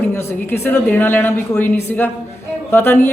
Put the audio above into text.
سیگی، کسے دا دینا لینا وی کوئی نہیں سیگا، پتہ نہیں۔